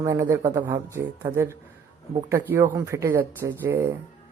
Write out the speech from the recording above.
ম্যানেদের কথা ভাবছে, তাদের বুকটা কীরকম ফেটে যাচ্ছে যে।